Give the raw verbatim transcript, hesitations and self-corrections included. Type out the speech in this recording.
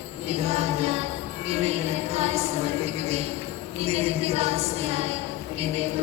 ഇതാ ഞാൻ നിന്നെ നിനക്കായി സമർപ്പിക്കുകയും നിന്റെ നിത്യദാസിയായി എന്നെ.